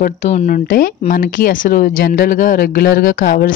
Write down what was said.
పడుతూ ఉండుంటే మనకి అసలు జనరల్గా రెగ్యులర్గా కావాల్సిన.